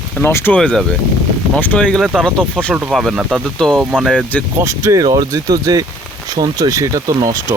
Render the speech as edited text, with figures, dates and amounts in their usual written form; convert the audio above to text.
নষ্ট হয়ে যাবে। নষ্ট হয়ে গেলে তারা তো ফসলটা পাবে না, তাদের তো মানে যে কষ্টের অর্জিত যে সঞ্চয় সেটা তো নষ্ট।